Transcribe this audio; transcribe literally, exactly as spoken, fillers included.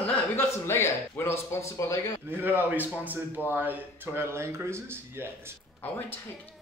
No, we got some Lego. We're not sponsored by Lego. Neither are we sponsored by Toyota Land Cruisers yet. I won't take.